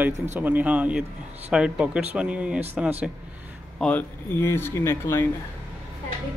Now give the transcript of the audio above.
I think so बनी। हाँ, ये साइड पॉकेट्स बनी हुई हैं इस तरह से, और ये इसकी नेक लाइन है।